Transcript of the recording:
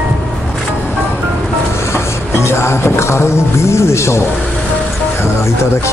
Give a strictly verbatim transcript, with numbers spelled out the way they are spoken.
いやー、やっぱりカレーにビールでしょう。いやー、いただき。